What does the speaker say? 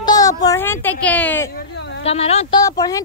Todo por gente que... Camarón, todo por gente.